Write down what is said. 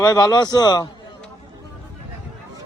সবাই ভালো আছো?